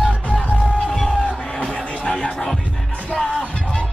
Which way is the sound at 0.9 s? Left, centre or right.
Centre.